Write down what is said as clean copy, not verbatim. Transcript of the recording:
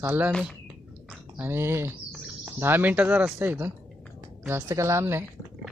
चाललो आम्ही आणि 10 मिनटाचा रस्ता आहे इथून, जास्त काय लांब नाही.